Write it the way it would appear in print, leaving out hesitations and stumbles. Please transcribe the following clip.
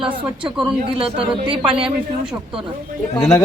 स्वच्छ करून दिलं तर ते पाणी आम्ही पिऊ शकतो ना. म्हणजे.